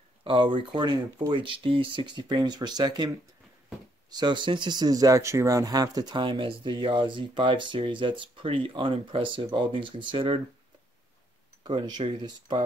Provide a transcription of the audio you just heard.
Recording in full HD, 60 frames per second. So since this is actually around half the time as the Z5 series, that's pretty unimpressive, all things considered. Go ahead and show you this file.